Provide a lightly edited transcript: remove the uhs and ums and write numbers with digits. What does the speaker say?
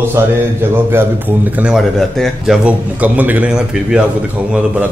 बहुत सारे जगहों पे अभी फूल निकलने वाले रहते हैं, जब वो मुकम्मल निकलेंगे ना फिर भी आपको दिखाऊंगा तो बड़ा।